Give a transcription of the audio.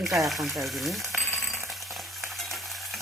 ಮೆಣಸಿನ್ಕಾಯಿ ಹಾಕ್ಕೊತಾ ಇದ್ದೀನಿ.